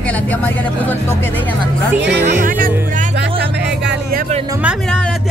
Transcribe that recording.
Que la tía María le puso el toque de ella natural. Sí, natural. Yo hasta me calié, pero nomás miraba a la tía.